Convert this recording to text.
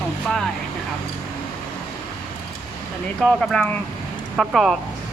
ของป้ายนะครับ ตอนนี้ก็กำลังประกอบ